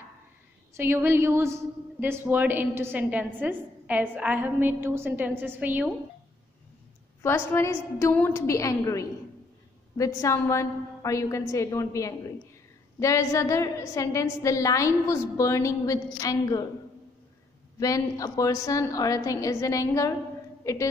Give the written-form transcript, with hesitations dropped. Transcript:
So you will use this word into sentences, as I have made two sentences for you. First one is don't be angry with someone, or you can say don't be angry. There is other sentence, the lion was burning with anger. When a person or a thing is in anger, it